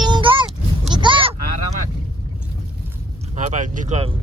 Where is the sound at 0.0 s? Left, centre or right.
Centre.